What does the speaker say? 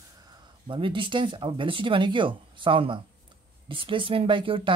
भनेपछि डिस्टेन्स, अब भेलोसिटी भनेको के हो साउन्डमा? डिस्प्लेसमेन्ट बाई के हो?